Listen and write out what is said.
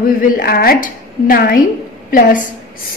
We will add 9 plus